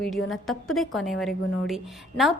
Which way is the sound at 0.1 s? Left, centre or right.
Centre.